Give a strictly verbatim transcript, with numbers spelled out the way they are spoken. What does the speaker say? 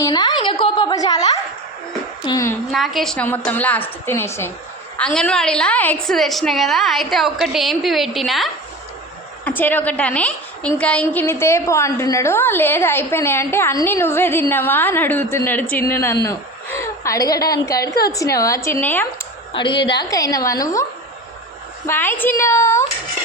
ఇంకా కోప చాలా నాకేసినావు మొత్తం లాస్ట్ తినేసాయి. అంగన్వాడీలో ఎగ్స్ తెచ్చిన కదా, అయితే ఒక్కటి ఏంపి పెట్టిన చెరొకటని. ఇంకా ఇంకిన్ని తేపో అంటున్నాడు. లేదు అయిపోయినాయి అంటే అన్నీ నువ్వే తిన్నావా అని అడుగుతున్నాడు చిన్ను నన్ను. అడగడానికి అడిగి వచ్చినావా చిన్నయ్య? అడిగేదాకా అయినావా నువ్వు? బాయ్ చిన్ను.